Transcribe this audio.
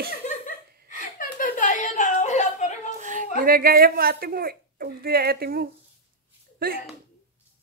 Nadadaya na ako. Wala pa rin makuha. Ginagaya mo ate mo. Huwag diya ate mo. Ay.